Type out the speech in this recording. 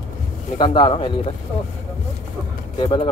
නිකන් දානවා එළියට. ඔව්. කේබල් එක.